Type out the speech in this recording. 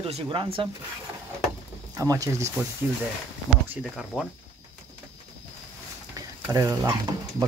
Pentru siguranță am acest dispozitiv de monoxid de carbon care l-am băgat.